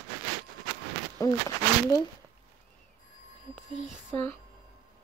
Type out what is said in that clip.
Und Gremlin. Süßer.